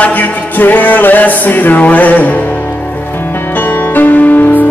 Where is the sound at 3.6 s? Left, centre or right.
Left.